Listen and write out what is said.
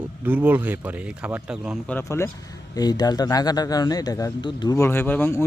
দুর্বল হয়ে পড়ে। এই খাবারটা গ্রহণ করার ফলে এই ডালটা না কাটার কারণে এটা কিন্তু দুর্বল হয়ে পড়ে এবং।